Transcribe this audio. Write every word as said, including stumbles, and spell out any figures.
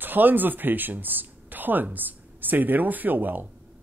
Tons of patients, tons, say they don't feel well.